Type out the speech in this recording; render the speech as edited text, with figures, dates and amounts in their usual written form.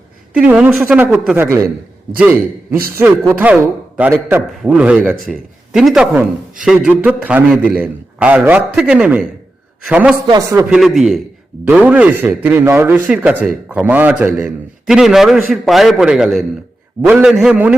তিনি অনুশোচনা করতে থাকলেন যে নিশ্চয়ই কোথাও তার একটা ভুল হয়ে গেছে। তিনি তখন সেই যুদ্ধ থামিয়ে দিলেন আর রথ থেকে নেমে সমস্ত অস্ত্র ফেলে দিয়ে দৌড়ে এসে তিনি নরঋষির কাছে ক্ষমা চাইলেন। তিনি নরঋষির পায়ে পড়ে গেলেন, বললেন, হে মুনি।